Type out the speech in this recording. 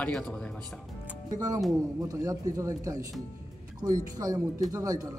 ありがとうございました。これからもまたやっていただきたいし、こういう機会を持っていただいたら。